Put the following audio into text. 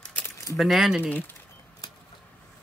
Banana-y.